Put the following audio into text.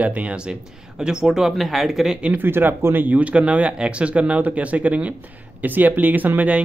जाते हैं यहाँ से। और जो फोटो आपने हाइड करें, इन फ्यूचर आपको उन्हें यूज करना हो या एक्सेस करना हो तो कैसे करेंगे, इसी एप्लीकेशन में जाएंगे।